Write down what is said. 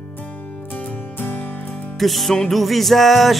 Que son doux visage.